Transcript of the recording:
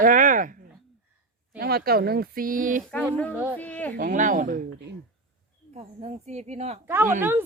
อ ยังว่า 914 914 ของเรา 914 พี่น้อง 914